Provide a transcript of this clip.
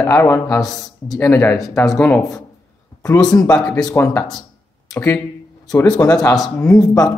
R1 has de-energized, it has gone off, closing back this contact. Okay, so this contact has moved back.